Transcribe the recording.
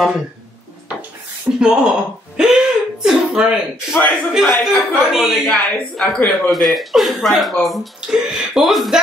More. To Frank. But it's a prank. I couldn't hold it, guys. I couldn't hold it. It's a prank, Mom. What was that?